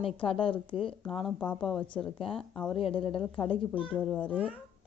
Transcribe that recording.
கடை இருக்குது, நானும் பாப்பா வச்சுருக்கேன். அவரும் இடையில இடையில கடைக்கு போயிட்டு வருவார்.